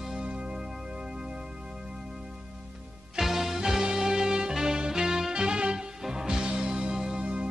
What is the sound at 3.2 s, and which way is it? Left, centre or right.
Music, centre.